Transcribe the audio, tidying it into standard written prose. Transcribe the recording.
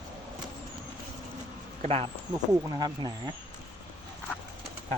กระดาษลูกฟูกนะครับหนา